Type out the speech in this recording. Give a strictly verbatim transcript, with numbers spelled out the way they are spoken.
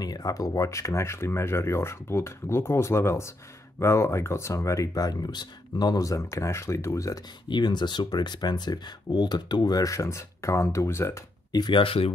Apple Watch can actually measure your blood glucose levels? Well, I got some very bad news. None of them can actually do that. Even the super expensive Ultra two versions can't do that. If you actually